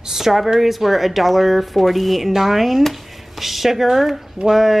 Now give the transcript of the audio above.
Strawberries were $1.49. Sugar was